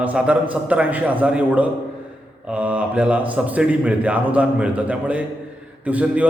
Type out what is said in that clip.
साधारण 70-80 हजार एवढं आपल्याला सबसिडी मिळते, अनुदान मिळतं. त्यामुळे दिवसेंदिवस.